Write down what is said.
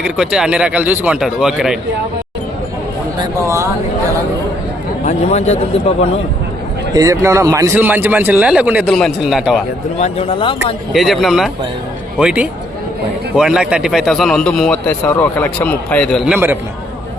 దగ్గరికి వచ్చి అన్ని రకాలు చూసి కొంటాడు. Okay, right. ఉంటాయి బావా, నీకు తెలదు. మంచి మంచి ఎద్దులు తిప్పను. ఏం చెప్పినా? మనుషులు మంచి మనుషులనా లేకుంటే ఎద్దులు మనుషులు అంటావా? ఎద్దులు మంచి ఉండాలా, మంచి. ఏం చెప్పినాంనా? ఒకటి 1,35,000, 1,35,000, 1,35,000. నెంబర్ చెప్పిన?